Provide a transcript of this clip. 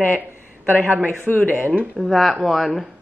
That I had my food in. That one.